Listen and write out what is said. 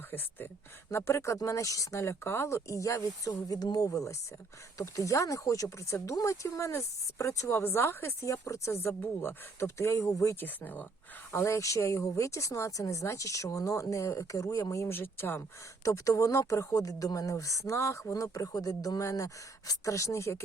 Захисти. Наприклад, мене щось налякало, і я від цього відмовилася. Тобто я не хочу про це думати, і в мене спрацював захист, я про це забула. Тобто я його витіснила. Але якщо я його витіснила, це не значить, що воно не керує моїм життям. Тобто воно приходить до мене в снах, воно приходить до мене в страшних якихось.